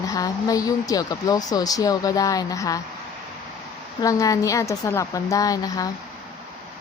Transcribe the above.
นะคะ ไม่ยุ่งเกี่ยวกับโลกโซเชียลก็ได้นะคะ พลังงานนี้อาจจะสลับกันได้นะคะ